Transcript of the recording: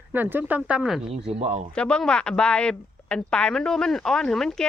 นั่นซุ่มต่ำๆนั่น นี่ยังสิบ่เอา จะเบิ่งว่าใบอันปลายมันดูมันอ่อนหรือมันแก่